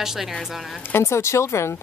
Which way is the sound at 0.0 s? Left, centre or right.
Centre.